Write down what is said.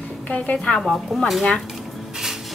Cái thau bột của mình nha.